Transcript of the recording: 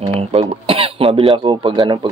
Pag mabili ako pag ano, pag